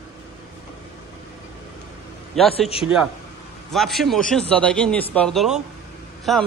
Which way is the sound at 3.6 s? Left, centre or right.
Centre.